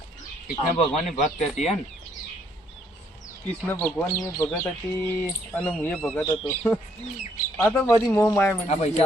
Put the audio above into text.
કૃષ્ણ ભગવાનની ભક્ત હતી હે ને? કૃષ્ણ ભગવાનની ભગત હતી અને હું એ ભગત હતો. આ તો બધી મોહ માયા. આ પૈસા.